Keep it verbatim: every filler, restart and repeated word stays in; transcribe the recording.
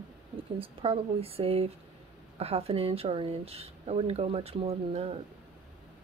You can probably save a half an inch or an inch. I wouldn't go much more than that.